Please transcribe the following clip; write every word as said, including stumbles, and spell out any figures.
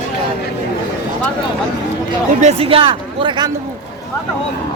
খুব বেশি গা ওরা কান দেবো।